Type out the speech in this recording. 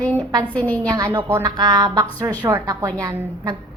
Pansinin niyang ano ko, naka boxer short ako niyan.